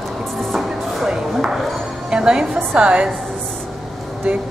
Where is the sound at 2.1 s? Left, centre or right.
Centre.